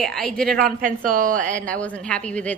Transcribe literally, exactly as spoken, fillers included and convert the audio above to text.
I did it on pencil and I wasn't happy with it.